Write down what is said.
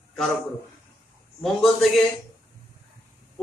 কারক গ্রহ। মঙ্গল থেকে।